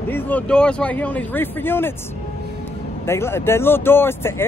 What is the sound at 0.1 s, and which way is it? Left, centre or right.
Speech, centre.